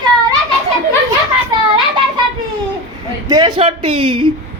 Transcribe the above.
63।